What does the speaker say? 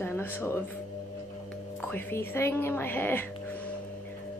Done a sort of quiffy thing in my hair.